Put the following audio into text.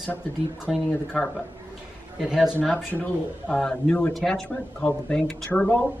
Except the deep cleaning of the carpet. It has an optional new attachment called the Bank Turbo.